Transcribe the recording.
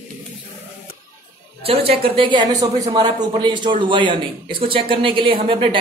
चलो चेक करते हैं कि MS Office हमारा प्रॉपरली इंस्टॉल्ड हुआ या नहीं। इसको चेक करने के लिए हमें अपने।